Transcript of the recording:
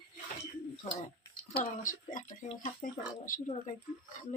একটা খেয়ে খাতে শুরু।